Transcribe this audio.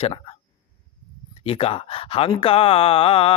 ఇక హంకా.